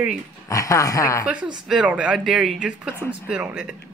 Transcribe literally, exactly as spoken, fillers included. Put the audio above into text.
You. Like, put some spit on it. I dare you. Just put some spit on it.